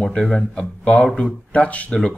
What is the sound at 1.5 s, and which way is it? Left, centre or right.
Speech, left.